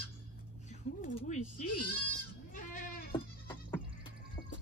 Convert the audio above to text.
Ooh, who is she?